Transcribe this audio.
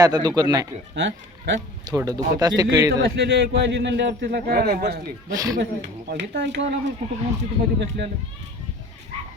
आता दुखत नाही. हा? काय? थोडं दुखत असते कळी किल्ली इथं बसलेली ऐकू आली म्हणल्यावर तिला काय? बसली बसली. अहो, इथं ऐकू आला मग कुठं म्हणते मध्ये बसलेलं.